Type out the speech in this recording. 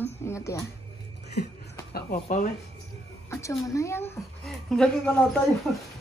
Ingat ya. Gak apa-apa wes. Aja ngono yang. Jadi kalau tahu.